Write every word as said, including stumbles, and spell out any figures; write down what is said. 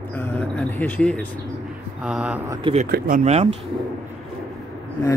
Uh, and here she is. Uh, I'll give you a quick run round. And